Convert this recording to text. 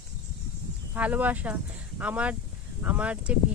ভালোবাসা, আমার যে।